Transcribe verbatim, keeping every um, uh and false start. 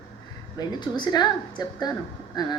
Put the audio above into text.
వెళ్ళి చూసిరా చెప్తాను అని.